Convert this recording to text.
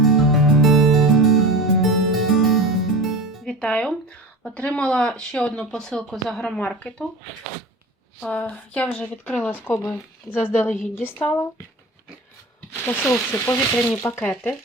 Вітаю! Отримала ще одну посилку з агромаркету. Я вже відкрила скоби, заздалегідь дістала. В посилці повітряні пакети.